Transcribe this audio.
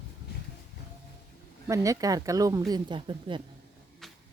บรรยากาศกระลุ่มรื่นจ้ะเพื่อนๆ